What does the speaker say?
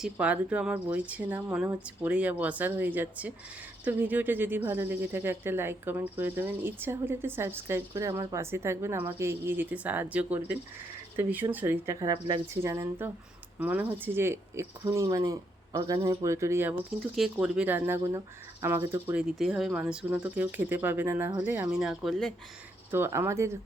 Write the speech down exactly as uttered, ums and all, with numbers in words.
পা দুটো আমার বইছে না, মনে হচ্ছে পড়ে যাবো, অসাড় হয়ে যাচ্ছে। তো ভিডিওটা যদি ভালো লেগে থাকে একটা লাইক কমেন্ট করে দেবেন, ইচ্ছা হলে একটা সাবস্ক্রাইব করে আমার পাশে থাকবেন, আমাকে এগিয়ে যেতে সাহায্য করবেন। তো ভীষণ শরীরটা খারাপ লাগছে জানেন তো, মনে হচ্ছে যে এক্ষুনি মানে অজ্ঞান হয়ে পড়ে টরে যাবো, কিন্তু কে করবে রান্নাগুলো, আমাকে তো করে দিতেই হবে, মানুষগুলো তো কেউ খেতে পাবে না না হলে আমি না করলে। তো আমাদের।